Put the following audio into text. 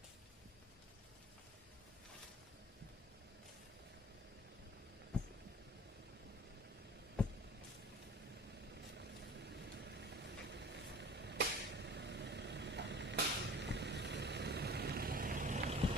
(no speech)